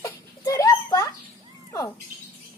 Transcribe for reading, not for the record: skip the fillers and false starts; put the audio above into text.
Cari apa? Oh.